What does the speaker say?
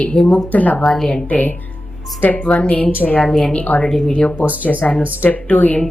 విముక్తులు అవ్వాలి అంటే స్టెప్ 1 ఏం చేయాలి అని already video post చేశాను. స్టెప్ 2 ఏం